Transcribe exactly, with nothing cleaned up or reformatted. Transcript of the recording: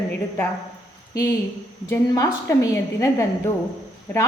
ನೀಡುತ್ತಾ ಈ ಜನ್ಮಾಷ್ಟಮಿಯ ದಿನದಂದು.